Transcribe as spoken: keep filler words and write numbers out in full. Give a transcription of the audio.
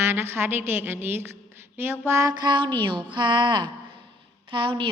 นะคะเด็กๆ อันนี้เรียกว่าข้าวเหนียวค่ะ ข้าวเหนียว